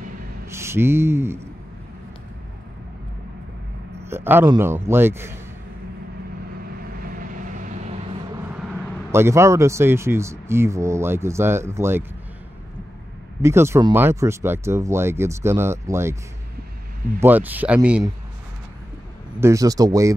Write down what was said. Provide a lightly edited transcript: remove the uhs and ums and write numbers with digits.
She, I don't know, like if I were to say she's evil, like, is that, like, because from my perspective, like, it's gonna, like, but I mean, there's just a way.